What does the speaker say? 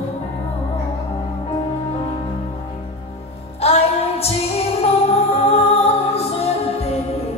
Anh chỉ muốn duyên tình.